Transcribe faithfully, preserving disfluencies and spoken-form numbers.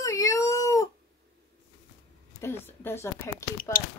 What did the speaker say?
You! There's, there's a pear keeper.